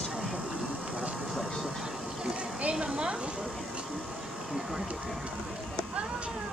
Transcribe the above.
Hey, mama.